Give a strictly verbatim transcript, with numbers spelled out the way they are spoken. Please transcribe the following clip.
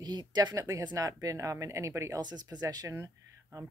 He definitely has not been um, in anybody else's possession. Um,